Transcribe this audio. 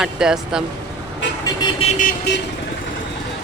হাঁটতে আসতাম।